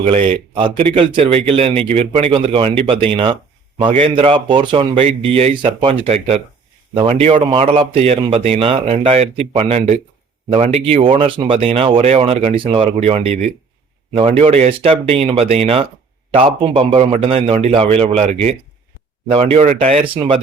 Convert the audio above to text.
Agriculture vehicle இன்னைக்கு விற்பனைக்கு வந்திருக்க வண்டி பார்த்தீங்கன்னா மகேந்திரா 475 DI Sarpanch tractor. இந்த வண்டியோட model of the இயர்னு பார்த்தீங்கன்னா 2012. இந்த வண்டிக்கு ஓனர்ஸ்னு பார்த்தீங்கன்னா ஒரே ஓனர் கண்டிஷனில் வரக்கூடிய வண்டி இது. இந்த வண்டியோட எஸ்டாப்டிங்னு பார்த்தீங்கன்னா டாப்பும் பம்பரும் மட்டும்தான் இந்த வண்டியில் அவைலபிளாக இருக்குது. இந்த வண்டியோட டயர்ஸ்னு.